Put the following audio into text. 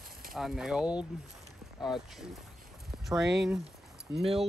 On the old train mill.